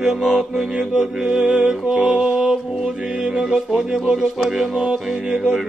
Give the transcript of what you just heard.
Отныне до века. Буди имя Господне благословенно отныне до